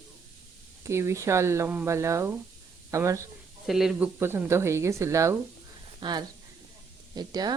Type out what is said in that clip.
কি বিশাল লম্বা লাউ, আমার ছেলের বুক পর্যন্ত হয়ে গেছে লাউ। আর এটা।